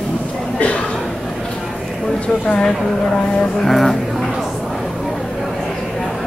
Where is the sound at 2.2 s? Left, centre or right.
Left.